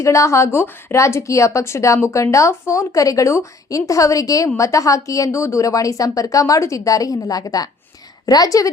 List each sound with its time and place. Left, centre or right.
0.0 s a woman's voice: left